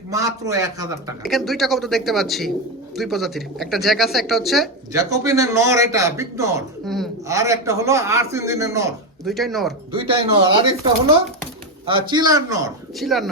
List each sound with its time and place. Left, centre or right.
0.1 s a man's voice: centre
9.9 s a man's voice: centre
11.9 s a man's voice: centre